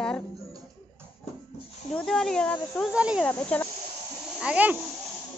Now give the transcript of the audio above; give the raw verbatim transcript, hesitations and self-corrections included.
यार जूते वाली जगह पे, शूज वाली जगह पे चलो आगे।